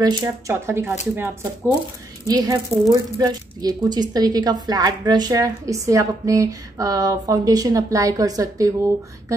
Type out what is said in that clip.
Brush है। अब चौथा दिखाती हूँ मैं आप सबको। ये है फोर्थ ब्रश। ये कुछ इस तरीके का फ्लैट ब्रश है। इससे आप अपने फाउंडेशन अप्लाई कर सकते हो।